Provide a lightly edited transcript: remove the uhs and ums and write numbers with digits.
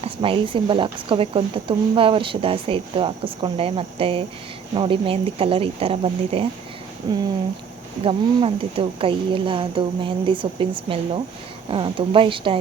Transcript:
Smile symbol ಹಾಕ್ಸ್ಕೋಬೇಕು ಅಂತ ತುಂಬ ವರ್ಷದ ಆಸೆ ಇತ್ತು, ಹಾಕಿಸ್ಕೊಂಡೆ. ಮತ್ತು ನೋಡಿ, ಮೆಹಂದಿ ಕಲರ್ ಈ ಥರ ಬಂದಿದೆ. ಗಮ್ ಅಂತಿತ್ತು ಕೈಯೆಲ್ಲ ಅದು ಮೆಹಂದಿ ಸೊಪ್ಪಿನ ಸ್ಮೆಲ್ಲು ತುಂಬ ಇಷ್ಟ.